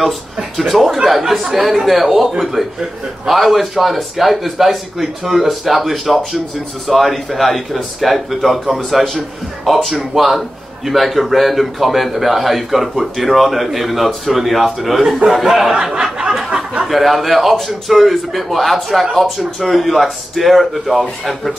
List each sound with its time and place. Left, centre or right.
0.6 s a man's voice: centre
3.3 s a man's voice: centre
15.8 s a sound: right
16.8 s a man's voice: centre